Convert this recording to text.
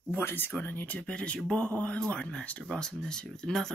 What is going on YouTube? It is your boy, Lord Master of Awesomeness here with another